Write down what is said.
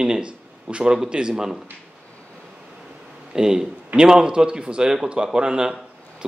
Neza ushobora guteza impanuka. Niyo mpamvu tuba twifuza rero ko twakorana.